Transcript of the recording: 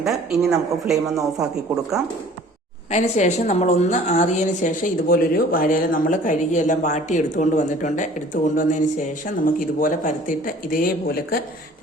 ഇനി നമുക്ക് ഫ്ലെയിം ഒന്ന് ഓഫാക്കി കൊടുക്കാം. അതിനുശേഷം നമ്മളൊന്ന് ആറിയതിന് ശേഷം ഇതുപോലൊരു വാഴയില നമ്മൾ കഴുകിയെല്ലാം വാട്ടി എടുത്തുകൊണ്ട് വന്നിട്ടുണ്ട്. എടുത്തുകൊണ്ടുവന്നതിന് ശേഷം നമുക്ക് ഇതുപോലെ പരത്തിയിട്ട് ഇതേപോലൊക്കെ.